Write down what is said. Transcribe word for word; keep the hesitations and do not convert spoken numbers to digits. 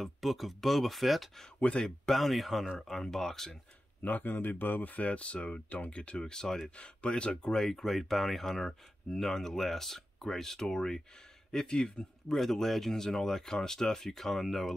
Book of Boba Fett with a bounty hunter unboxing. Not gonna be Boba Fett, so don't get too excited. But it's a great, great bounty hunter nonetheless. Great story. If you've read the legends and all that kind of stuff, you kind of know a